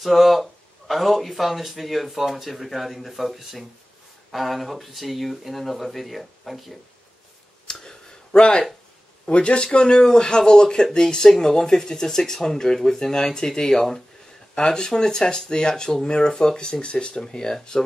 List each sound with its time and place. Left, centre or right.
0.0 s speech: centre
7.6 s a sound: left
9.2 s speech: left
9.7 s speech: left
14.5 s speech: left
17.2 s speech: left